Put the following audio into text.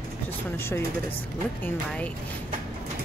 Just want to show you what it's looking like.